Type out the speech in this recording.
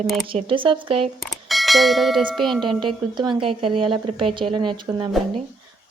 Make sure to subscribe. So ఈరోజు recipe ఏంటంటే గుత్తి వంకాయ కర్రీ ఎలా ప్రిపేర్ చేయాలో నేర్చుకుందాం రండి.